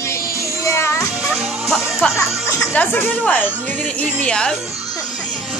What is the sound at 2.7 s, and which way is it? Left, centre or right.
Speech, left.